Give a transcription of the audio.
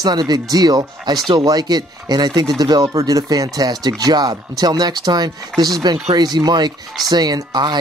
Not a big deal. I still like it, and I think the developer did a fantastic job. Until next time, this has been Crazy Mike saying I